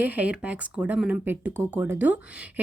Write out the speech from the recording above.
Hair packs కూడా మనం పెట్టుకోకూడదు.